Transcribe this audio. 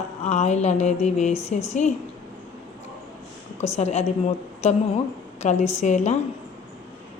Oil అనేది వేసేసి ఒకసారి అది మొత్తము కలిసేలా.